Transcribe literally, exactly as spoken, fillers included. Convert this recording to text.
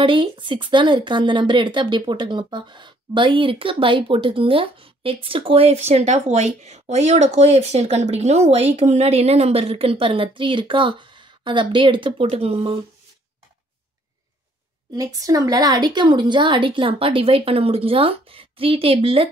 முன்னாடி சிக்ஸ் தானே இருக்குது, அந்த நம்பர் எடுத்து அப்படியே போட்டுக்கோங்கப்பா. பை இருக்குது, பை போட்டுக்குங்க. Next coefficient of Y, ஒய்யோட கோஎஃபிஷியன்ட் கண்டுபிடிக்கணும். ஒய்க்கு முன்னாடி என்ன நம்பர் இருக்குன்னு பாருங்கள், த்ரீ இருக்கா, அதை அப்படியே எடுத்து போட்டுக்கோங்கம்மா. நெக்ஸ்ட் நம்மளால் அடிக்க முடிஞ்சால் அடிக்கலாம்ப்பா, டிவைட் பண்ண முடிஞ்சால் த்ரீ டேபிளில்.